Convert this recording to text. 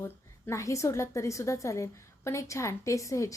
नाही सोडलात तरीसुद्धा चालेल, पण एक छान टेस्ट ह्याची.